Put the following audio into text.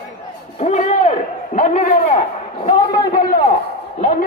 నందిదేవ Sambaiah.